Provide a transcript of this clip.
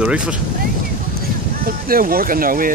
The roof it. But they're working their way.